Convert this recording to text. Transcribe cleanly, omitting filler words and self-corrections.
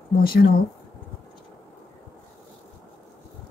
Motion of.